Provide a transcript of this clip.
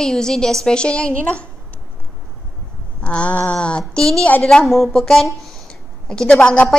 Using the expression yang inilah. Ha, T ni adalah merupakan, kita beranggapan.